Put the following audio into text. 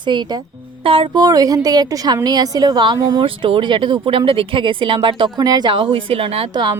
এইটা। তারপর ওইখান থেকে একটু সামনেই আসছিল বা মোমোর স্টোর, যেটা দুপুরে আমরা দেখা গেছিলাম, বাট তখন আর যাওয়া হয়েছিল না। তো।